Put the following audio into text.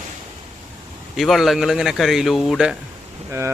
ഈ വള്ളങ്ങൾ ഇങ്ങനെ കരയിലൂടെ.